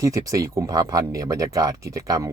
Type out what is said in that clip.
ที่ 14 กุมภาพันธ์เนี่ยบรรยากาศกิจกรรม